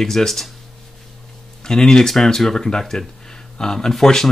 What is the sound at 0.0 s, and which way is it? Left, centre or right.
Speech, centre.